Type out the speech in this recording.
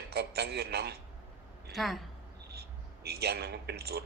กับทางอื่นนำ ค่ะ อีกอย่างหนึ่งมันเป็นสูตร